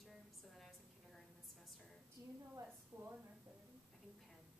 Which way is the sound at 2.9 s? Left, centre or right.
Right.